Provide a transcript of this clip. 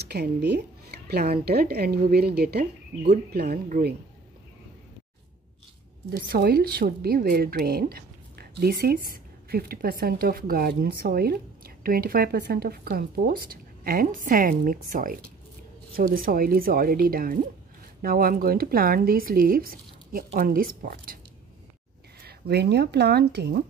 Can be planted and you will get a good plant growing. The soil should be well drained. This is 50% of garden soil, 25% of compost and sand mix soil. So the soil is already done. Now I'm going to plant these leaves on this pot. When you're planting,